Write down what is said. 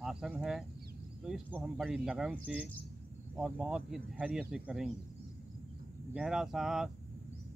आसन है, तो इसको हम बड़ी लगन से और बहुत ही धैर्य से करेंगे। गहरा सांस।